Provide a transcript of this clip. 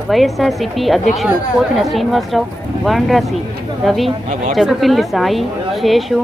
వైఎస్ఆర్సీపీ అధ్యక్షులు పోతిన శ్రీనివాసరావు, వాండ్రాసి రవి, జగుపిల్లి సాయి, శేషు,